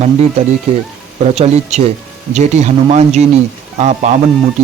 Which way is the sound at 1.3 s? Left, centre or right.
Right.